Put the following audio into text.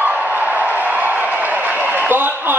But